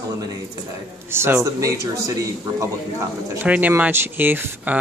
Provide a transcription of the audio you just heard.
Eliminated today. So that's the major city Republican competition. Pretty much if